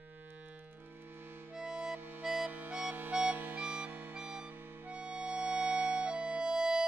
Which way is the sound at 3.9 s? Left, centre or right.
Right.